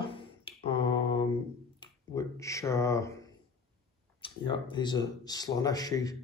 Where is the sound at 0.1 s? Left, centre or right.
Centre.